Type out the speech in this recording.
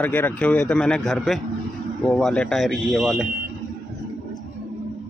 के रखे हुए थे मैंने घर पे, वो वाले टायर, ये वाले।